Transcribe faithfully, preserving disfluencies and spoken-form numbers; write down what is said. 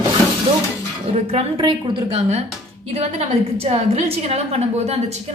இதோ ஒரு க்ரம் ட்ரை கொடுத்துருக்காங்க. இது வந்து நம்ம கிரில் சிக்கன் எல்லாம் பண்ணும்போது அந்த சிக்கன்.